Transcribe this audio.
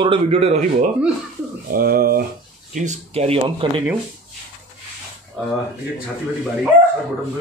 ଗୋଟେ ଭିଡ଼ିଓଟେ ରହିବ। Please carry on, continue. ଟିକେ ଛାତି ଫାତି ବାଡ଼େଇ ବଟନ୍।